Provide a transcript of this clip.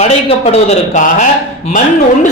படைக்கப்படுவதற்காக மண் ஒன்று.